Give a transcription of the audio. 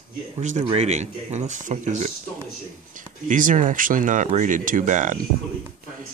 Where's the rating? Where the fuck is it? These are actually not rated too bad.